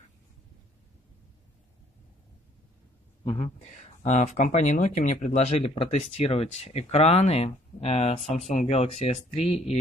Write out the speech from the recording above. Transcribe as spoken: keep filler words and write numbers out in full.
Угу. В компании Nokia мне предложили протестировать экраны Samsung Galaxy эс три и.